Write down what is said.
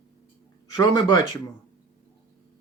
Що ми бачимо?